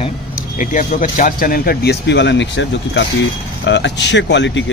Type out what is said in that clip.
ATI Pro का 4 channel का DSP वाला मिक्सर, जो कि काफ़ी अच्छे क्वालिटी के।